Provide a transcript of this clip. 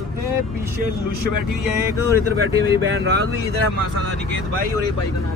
पीछे लुश बैठी हुई है एक, और इधर बैठी है मेरी बहन राघवी, इधर है हमारे साथ अनिकेत भाई, और एक भाई का नाम।